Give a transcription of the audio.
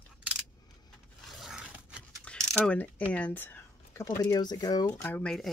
Oh, and a couple videos ago, I made